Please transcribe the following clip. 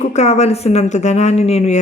కావలసినంత ధనాన్ని నేను